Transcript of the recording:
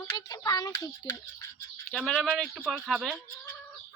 পানি খেতে। ক্যামেরাম্যান একটু পর খাবে।